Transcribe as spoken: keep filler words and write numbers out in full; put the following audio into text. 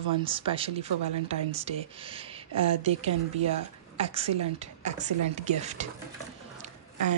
One, especially for Valentine's Day. Uh, they can be a excellent, excellent gift. And